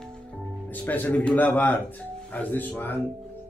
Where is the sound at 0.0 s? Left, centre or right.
Centre.